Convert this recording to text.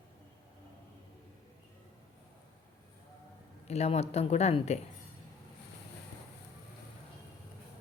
ఇలా మొత్తం కూడా అంతే.